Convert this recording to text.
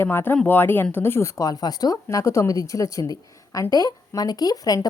మాత్రం బాడీ ఎంత ఉందో చూసుకోవాలి ఫస్ట్. నాకు 9 ఇంచులు వచ్చింది. అంటే మనకి ఫ్రంట్.